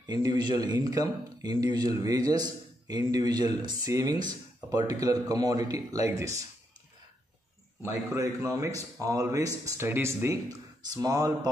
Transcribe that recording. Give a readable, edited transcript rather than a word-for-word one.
Individual income, individual wages, individual savings, a particular commodity, like this. Microeconomics always studies the small.